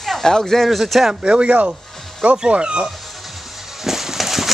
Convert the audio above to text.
Alexander's attempt. Here we go. Go for it. Oh.